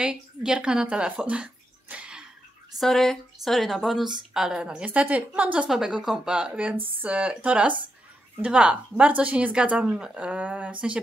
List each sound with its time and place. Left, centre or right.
0.0 s speech: centre
2.8 s a woman's voice: centre
4.8 s a woman's voice: right